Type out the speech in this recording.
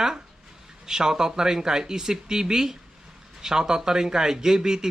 Shoutout na rin kay Isip TV. Shoutout na rin kay JBT.